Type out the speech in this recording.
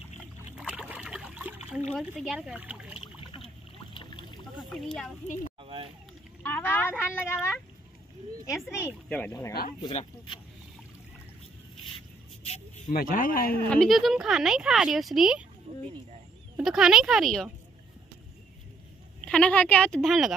हम घोल के तैयार करत हई। आवा धान लगावा। ए श्री। चल धान लगा दूसरा। मजा आया। अभी तो तुम खाना ही खा रही हो श्री, तुम तो खाना ही खा रही हो। खाना खा के आओ तो धान लगाओ।